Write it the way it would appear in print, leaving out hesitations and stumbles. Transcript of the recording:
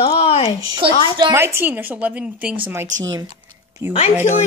Gosh. Click start. My team. There's 11 things in my team. View I'm killing.